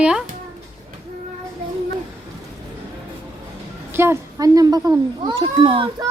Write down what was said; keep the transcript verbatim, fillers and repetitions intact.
Ya. Gel annem bakalım uçurtma.